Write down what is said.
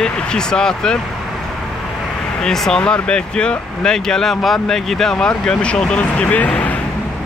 2 saattir insanlar bekliyor. Ne gelen var ne giden var. Görmüş olduğunuz gibi.